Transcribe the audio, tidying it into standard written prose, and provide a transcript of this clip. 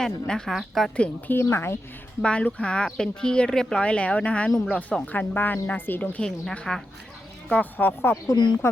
นะคะ ก็ถึงที่หมายบ้านลูกค้าเป็นที่เรียบร้อยแล้วนะคะ หนุ่มหล่อสองคันบ้านนาสีดงเข่งนะคะ ก็ขอขอบคุณความ